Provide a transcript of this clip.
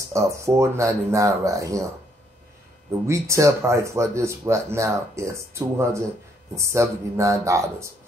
Of $4.99 right here. The retail price for this right now is $279.